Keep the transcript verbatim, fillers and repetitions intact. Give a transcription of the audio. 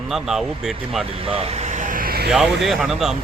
ನಾವು ಭೇಟಿ ಮಾಡಿಲ್ಲ. ಯಾವುದೇ ಹಣದ ಅಂಶ.